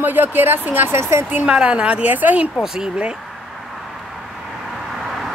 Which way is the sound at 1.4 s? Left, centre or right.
Centre.